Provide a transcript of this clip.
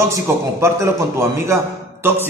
Tóxico, compártelo con tu amiga tóxica.